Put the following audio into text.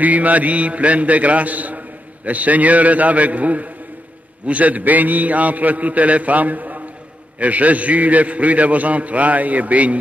Marie, pleine de grâce, le Seigneur est avec vous. Vous êtes bénie entre toutes les femmes, et Jésus, le fruit de vos entrailles, est béni.